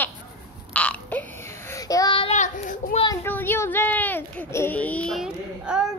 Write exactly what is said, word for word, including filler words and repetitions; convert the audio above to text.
One, two, three.